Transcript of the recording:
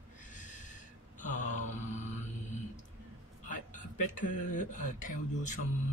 I better tell you some.